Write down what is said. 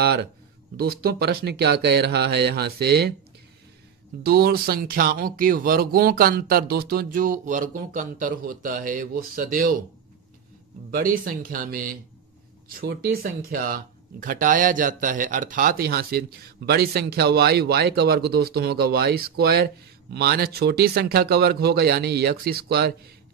दोस्तों प्रश्न क्या कह रहा है यहाँ से, दो संख्याओं के वर्गों का अंतर। दोस्तों जो वर्गों का अंतर होता है वो सदैव बड़ी संख्या में छोटी संख्या घटाया जाता है, अर्थात यहाँ से बड़ी संख्या y, y का वर्ग दोस्तों होगा y square minus छोटी संख्या का वर्ग होगा यानी x square.